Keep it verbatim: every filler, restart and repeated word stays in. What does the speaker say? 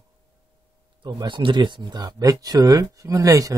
또 말씀드리겠습니다. 매출 시뮬레이션.